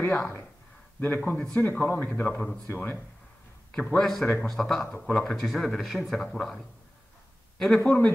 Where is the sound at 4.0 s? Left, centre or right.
Centre.